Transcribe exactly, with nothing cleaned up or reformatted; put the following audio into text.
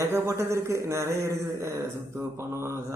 ஏகப்பட்டது இருக்குது, நிறைய இருக்குது. சொத்து, பணம்.